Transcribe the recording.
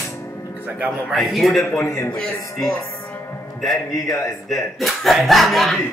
Because I got one right here. I pulled up on him with a stick. Boss. That nigga is dead. That.